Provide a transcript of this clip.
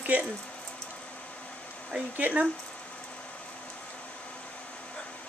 Getting? Are you getting them?